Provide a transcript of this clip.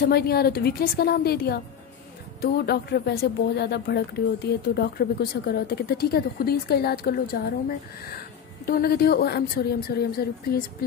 समझ नहीं आ रहा तो वीकनेस का नाम दे दिया। तो डॉक्टर पैसे बहुत ज़्यादा भड़क रही होती है, तो डॉक्टर भी गुस्सा कर रहा होता है, कहता है ठीक है तो खुद ही इसका इलाज कर लो, जा रहा हूँ मैं। तो उन्होंने कहती है I am sorry, I am sorry, I am sorry, please please।